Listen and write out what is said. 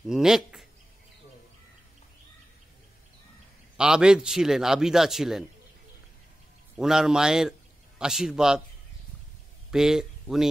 নেক আবেদ ছিলেন, আবিদা ছিলেন। ওনার মায়ের আশীর্বাদ পেয়ে উনি।